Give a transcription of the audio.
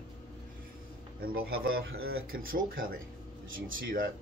And we'll have our control cavity. As you can see, that